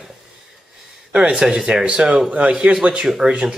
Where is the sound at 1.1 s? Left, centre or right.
Right.